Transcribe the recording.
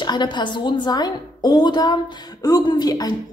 Eine Person sein oder irgendwie ein